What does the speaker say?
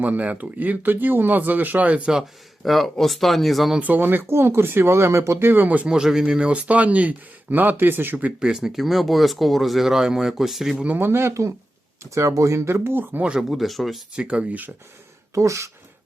Монету. І тоді у нас залишається останній з анонсованих конкурсів, але ми подивимось, може, він і не останній, на 1000 підписників. Ми обов'язково розіграємо якусь срібну монету. Це або Гінденбург, може, буде щось цікавіше. Тож,